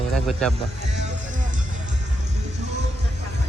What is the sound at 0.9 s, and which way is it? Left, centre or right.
Music, right.